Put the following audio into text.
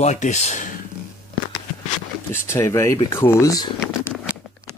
Like this TV because